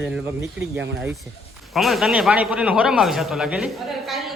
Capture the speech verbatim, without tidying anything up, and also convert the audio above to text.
લગભગ નીકળી ગયા, હમણાં આવી છે. કમલ, તને પાણીપુરીનો હોરમ આવી જતો લાગેલી.